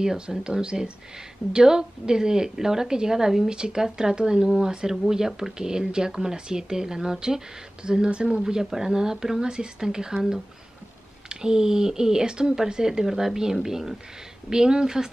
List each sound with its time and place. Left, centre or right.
0.0 s speech: centre
8.4 s speech: centre